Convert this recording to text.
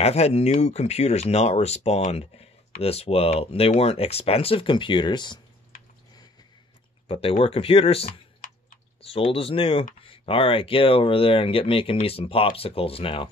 I've had new computers not respond this well. They weren't expensive computers, but they were computers. Sold as new. All right, get over there and get making me some popsicles now.